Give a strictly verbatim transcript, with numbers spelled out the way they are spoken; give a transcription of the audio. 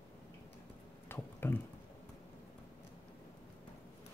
Toppen.